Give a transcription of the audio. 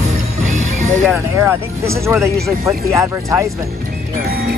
They got an arrow. I think this is where they usually put the advertisement here.